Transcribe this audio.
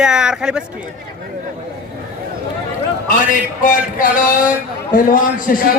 यार, खाली बस की. आणि पट काढून पैलवान शशी.